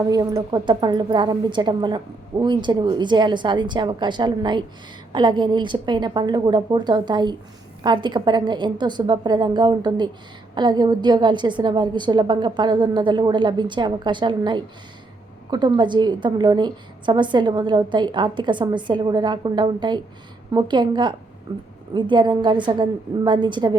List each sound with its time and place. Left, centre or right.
0.1 s a woman's voice: centre